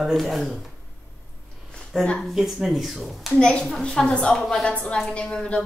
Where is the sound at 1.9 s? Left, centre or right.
Centre.